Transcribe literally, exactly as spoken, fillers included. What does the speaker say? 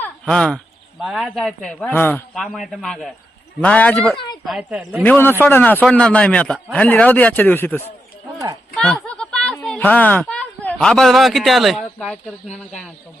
हा. बघा जायचंय बस. हा. काम आहे तर माग. नाही अजिबात. आहे तर लय. नेऊन सोडा ना, सोडणार नाही मी आता. हल्ली राहू दे आजच्या दिवशी तस. हो का? पाऊस हो का, पाऊस आहे. हा, आबाळ बघा किती आलंय. काय करत नाही ना काय नाही.